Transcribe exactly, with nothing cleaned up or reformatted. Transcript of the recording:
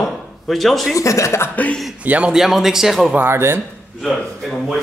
Wil je het zelf zien? Jij mag, jij mag niks zeggen over haar, Dan. Zo, kijk maar mooi.